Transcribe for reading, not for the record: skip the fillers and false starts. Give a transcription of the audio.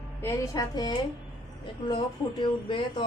এরই সাথে এগুলো ফুটে উঠবে। তো।